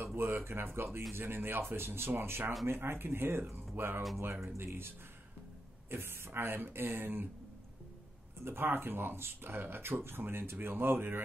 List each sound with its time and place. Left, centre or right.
0.0 s speech: right
8.5 s speech: right